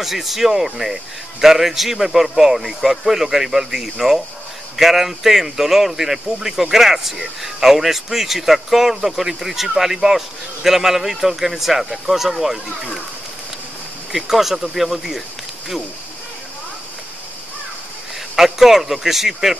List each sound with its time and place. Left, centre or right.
0.0 s speech: centre
14.3 s speech: centre
18.3 s speech: centre